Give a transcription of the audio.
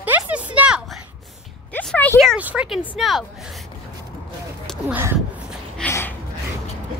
This is snow. This right here is freaking snow.